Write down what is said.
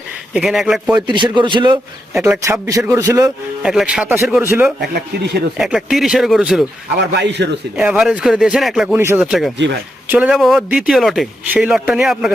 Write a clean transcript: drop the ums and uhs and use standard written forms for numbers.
এখানে 1,35,000-এর গরু ছিল, 1,26,000-এর গরু ছিল, 1,27,000-এর গরু ছিল, 1,30,000-এরও ছিল। 1,30,000-এর গরু ছিল, আবার 22-এরও ছিল। এভারেজ করে দিয়েছেন 1,19,000 টাকা। জি ভাই। চলে যাব দ্বিতীয় লটে, সেই লটটা নিয়ে আপনার।